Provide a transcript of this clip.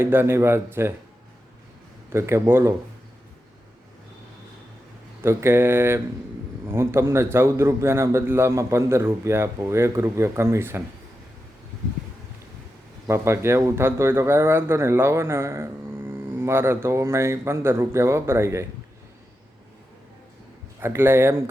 ફાયદાની વાત છે. તો કે બોલો. તો કે હું તમને 14 રૂપિયાના બદલામાં 15 રૂપિયા આપું, 1 રૂપિયો કમિશન. બાપા કે એવું થતું હોય તો કાંઈ વાંધો નહીં, લાવો ને, મારે તો અમે 15 રૂપિયા વપરાઈ જાય. એટલે એમ.